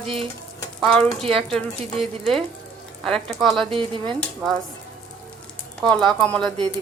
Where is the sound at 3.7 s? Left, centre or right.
Right.